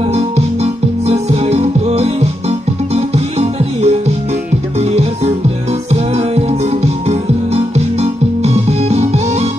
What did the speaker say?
Saya sayang koi, cinta dia, biar sudah sayang semua.